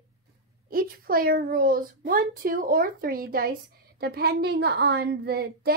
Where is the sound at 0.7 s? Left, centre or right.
Right.